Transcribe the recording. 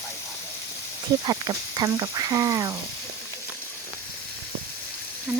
ที่ผัดกับทำกับข้าว